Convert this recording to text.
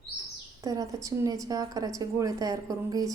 तर आता चिमण्याच्या आकाराचे गोळे तयार करून घ्यायचे.